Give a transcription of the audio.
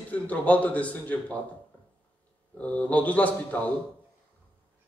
Într-o baltă de sânge în pat. L-au dus la spital.